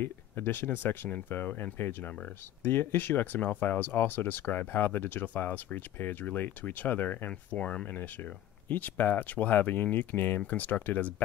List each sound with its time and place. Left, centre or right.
0.0 s speech: left
7.8 s speech: left